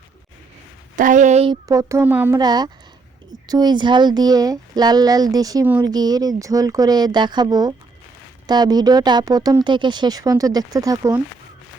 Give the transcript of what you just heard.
তাই এই প্রথম আমরা চুই ঝাল দিয়ে লাল লাল দেশি মুরগির ঝোল করে দেখাবো। তা ভিডিওটা প্রথম থেকে শেষ পর্যন্ত দেখতে থাকুন।